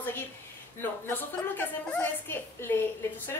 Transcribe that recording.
Seguir. No, nosotros lo que hacemos es que usted le